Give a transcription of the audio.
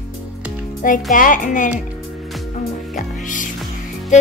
Like that, and then, oh my gosh.